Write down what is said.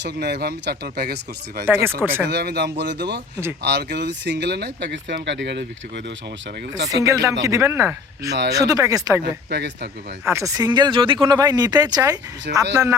দর্শক নেয় ভাই, আমি চারটার প্যাকেজ করছি ভাই। চারটার প্যাকেজ করছেন। প্যাকেজে আমি দাম বলে দেবো। জি। আর কেউ যদি সিঙ্গেলে নেয়, প্যাকেজ থেকে আমি কাটি কাটি বিক্রি করে দেবো, সমস্যা নেই। কিন্তু চারটার প্যাকেজের সিঙ্গেল দাম কি দিবেন না? না, শুধু প্যাকেজ থাকবে? প্যাকেজ থাকবে ভাই। আচ্ছা, সিঙ্গেল যদি কোনো ভাই নিতে চায় আপনার।